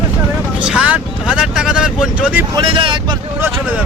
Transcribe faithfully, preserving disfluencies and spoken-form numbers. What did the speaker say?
ষাট হাজার টাকা দামের ফোন যদি পড়ে যায় একবার পুরো চলে যাবে।